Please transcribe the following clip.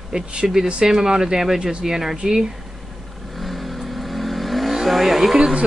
It should be the same amount of damage as the NRG. So yeah, you can do this.